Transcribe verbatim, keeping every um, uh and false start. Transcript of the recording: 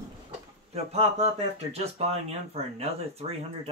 To pop up after just buying in for another three hundred.